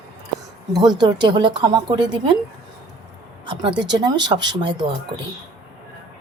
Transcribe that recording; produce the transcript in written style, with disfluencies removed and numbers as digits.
ভুল ত্রুটি হলে ক্ষমা করে দিবেন। আপনাদের জন্য আমি সবসময় দোয়া করি।